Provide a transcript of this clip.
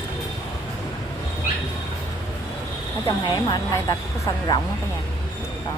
Ở trong hẻm mà anh đây ta có sân rộng đó cả nhà. Còn